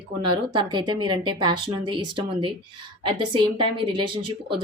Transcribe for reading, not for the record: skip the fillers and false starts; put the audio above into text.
ఉన్నారు. తనకైతే మీరంటే ప్యాషన్ ఉంది, ఇష్టం ఉంది. At the same time ఈ రిలేషన్షిప్.